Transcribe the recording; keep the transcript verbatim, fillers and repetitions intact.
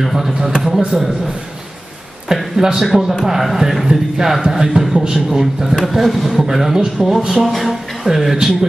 Abbiamo fatto tanta formazione. La seconda parte dedicata ai percorsi in comunità terapeutica, come l'anno scorso, eh, cinque.